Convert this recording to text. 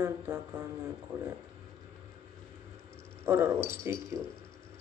んとあかんねん、これ。あらら、落ちていきよ。